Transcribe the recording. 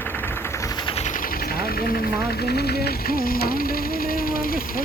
સાગન માગન બેઠું માંડવડે.